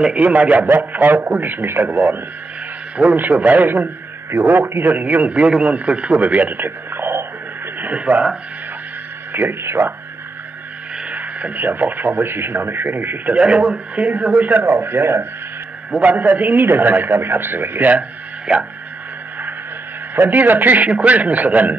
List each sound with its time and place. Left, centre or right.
0.1 s a man's voice: right
3.2 s a man's voice: right
7.8 s speech: right
9.3 s speech: right
11.1 s speech: right
13.3 s speech: right
15.9 s speech: right
18.5 s a man's voice: centre
20.2 s speech: right